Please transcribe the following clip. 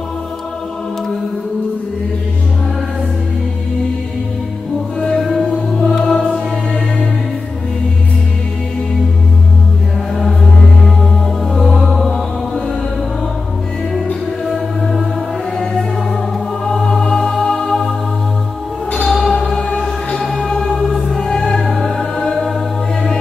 Je vous ai choisi pour que vous portiez du fruit. Gardez mon commandement et vous demeurez en moi. Comme je vous aime,